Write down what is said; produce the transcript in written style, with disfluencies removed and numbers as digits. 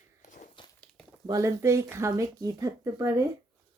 বলেন তো এই খামে কি থাকতে পারে?